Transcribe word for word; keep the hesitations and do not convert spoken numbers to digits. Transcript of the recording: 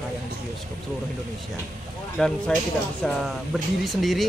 Tayang di bioskop seluruh Indonesia. Dan saya tidak bisa berdiri sendiri.